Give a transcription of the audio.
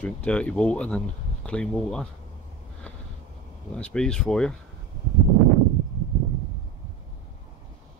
Drink dirty water than clean water. That's bees for you.